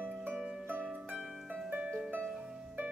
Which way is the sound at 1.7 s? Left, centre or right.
Right.